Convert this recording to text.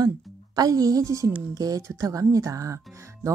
빨리 해주시는 게 좋다고 합니다.